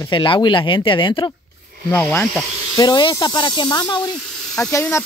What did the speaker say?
El agua y la gente adentro no aguanta. Pero esta, ¿para qué más, Mauri? Aquí hay una.